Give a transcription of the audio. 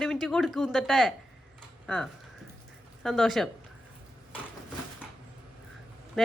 Minute കൊടുക്കുന്തട്ടെ. ആ സന്തോഷം.